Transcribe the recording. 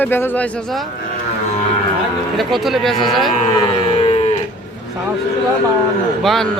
বেচা যায় চাচা? এটা কত হলে বেচা যায়? 52।